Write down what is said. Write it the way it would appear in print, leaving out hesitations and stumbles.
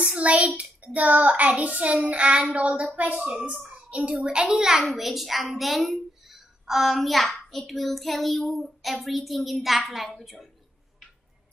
Translate the addition and all the questions into any language, and then it will tell you everything in that language only.